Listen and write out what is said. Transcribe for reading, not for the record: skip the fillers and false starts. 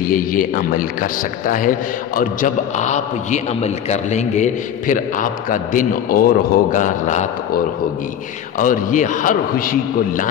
लिए ये अमल कर सकता है। और जब आप ये अमल कर लेंगे फिर आपका दिन और होगा, रात और होगी, और ये हर खुशी को।